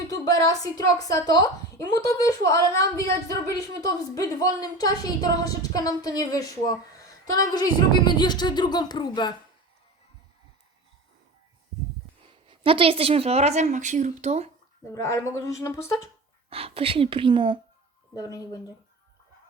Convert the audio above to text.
Youtubera Citroxa to i mu to wyszło, ale nam widać zrobiliśmy to w zbyt wolnym czasie i troszeczkę nam to nie wyszło. To najwyżej zrobimy jeszcze drugą próbę. No to jesteśmy z powrotem. Maxi, rób to. Dobra, ale mogę wziąć inną postać? Weź El Primo. Dobra, niech będzie.